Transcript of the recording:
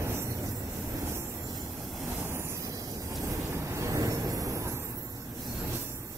(no speech)